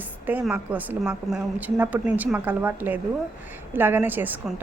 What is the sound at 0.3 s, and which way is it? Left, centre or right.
A woman's voice, centre.